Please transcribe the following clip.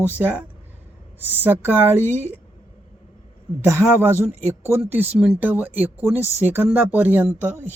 अमावस्या सकाळी 10 वाजून 29 मिनटं व 19 सेकंदापर्यंत.